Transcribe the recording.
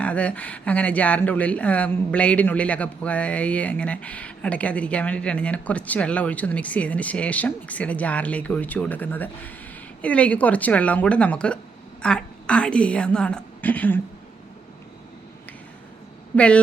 അത് അങ്ങനെ ജാറിന്റെ ഉള്ളിൽ ബ്ലേഡിനുള്ളിലൊക്കെ പോയി ഇങ്ങനെ അടയ്ക്കാതിരിക്കാൻ വേണ്ടിയിട്ടാണ് ഞാൻ കുറച്ച് വെള്ളം ഒഴിച്ചൊന്ന് മിക്സ് ചെയ്തതിന് ശേഷം മിക്സിയുടെ ജാറിലേക്ക് ഒഴിച്ചു കൊടുക്കുന്നത്. ഇതിലേക്ക് കുറച്ച് വെള്ളവും കൂടെ നമുക്ക് ആഡ് ചെയ്യാവുന്നതാണ്. വെള്ളം.